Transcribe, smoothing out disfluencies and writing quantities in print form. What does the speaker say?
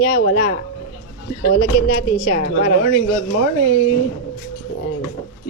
Niya, wala. O, lagyan natin siya. Good morning, good morning. Yan.